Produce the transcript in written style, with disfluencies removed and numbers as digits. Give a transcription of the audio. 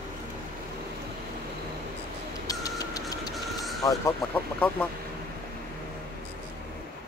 Hayır, kalkma kalkma kalkma.